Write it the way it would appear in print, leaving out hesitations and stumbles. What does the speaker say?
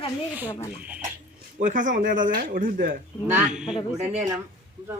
ওই খাঁচা মধ্যে এটা যায় ওটা দে। না, ওটা নিয়ে এলাম।